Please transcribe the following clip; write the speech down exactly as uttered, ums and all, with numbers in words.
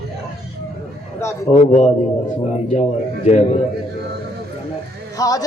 ओ वाह जी वाह, सोनी जाओ। जय हो। हाजर।